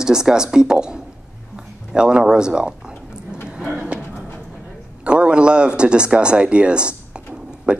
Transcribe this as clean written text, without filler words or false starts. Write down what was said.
Discuss people. Eleanor Roosevelt. Corwin loved to discuss ideas, but